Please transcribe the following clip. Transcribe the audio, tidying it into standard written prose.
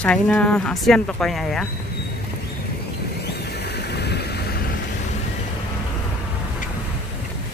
China, ASEAN pokoknya ya.